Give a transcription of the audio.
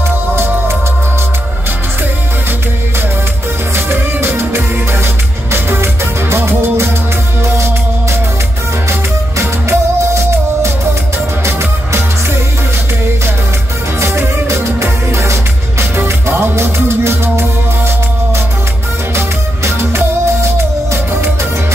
Stay with me, baby. Stay with me, baby. My whole life long. Oh, stay with me, baby. Stay with me, baby. I won't do you no wrong. Oh.